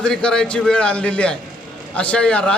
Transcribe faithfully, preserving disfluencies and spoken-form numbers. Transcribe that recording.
साजरी करायची वेळ आणलेली आहे. अशा या.